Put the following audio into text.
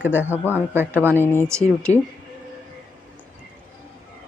দেখাবো। আমি কয়েকটা বানিয়ে নিয়েছি রুটি।